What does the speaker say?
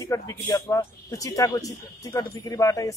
Ticket बिक्री अथवा त्यो चिट्ठाको टिकट बिक्रीबाट।